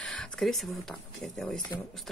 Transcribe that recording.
Скорее всего, вот так вот я сделаю, если.